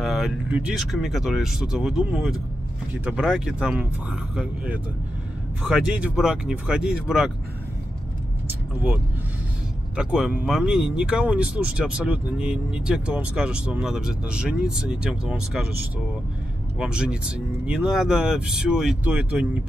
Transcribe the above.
Людишками, которые что-то выдумывают, какие-то браки там, входить в брак, не входить в брак. Вот. Такое мое мнение. Никого не слушайте абсолютно, ни те, кто вам скажет, что вам надо обязательно жениться, ни тем, кто вам скажет, что вам жениться не надо, все и то, и то.